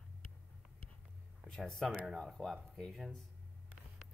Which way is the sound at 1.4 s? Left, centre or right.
Centre.